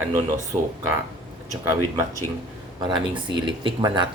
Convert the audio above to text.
Ano no, suka. Tsaka with matching maraming sili. Tikman natin.